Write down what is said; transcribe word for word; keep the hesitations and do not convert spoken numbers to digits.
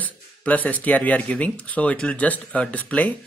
Plus str we are giving, so it will just uh, display.